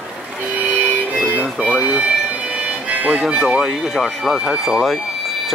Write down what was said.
我已经走了一个小时了，才走了。